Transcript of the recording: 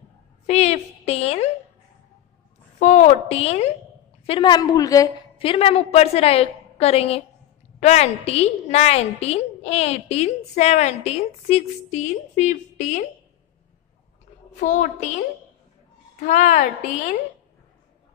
15, 14, फिर मैम भूल गए, फिर मैम ऊपर से राइट करेंगे। 20, 19, 18, 17, 16, 15, 14, 13।